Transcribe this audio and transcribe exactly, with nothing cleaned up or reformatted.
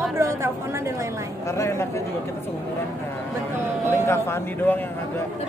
Ngobrol, teleponan dan lain-lain. Karena enaknya juga kita seumuran kan. Betul. Paling Kak Fani doang yang agak.